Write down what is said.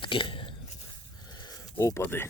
Опади.